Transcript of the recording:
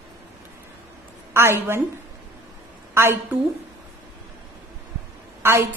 I1, I2, I3.